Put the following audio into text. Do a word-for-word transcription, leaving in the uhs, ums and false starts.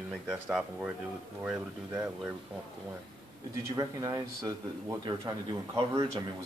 Make that stop, and we were able to, we were able to do that. We were able to come up with the win. Did you recognize uh, the, what they were trying to do in coverage? I mean, was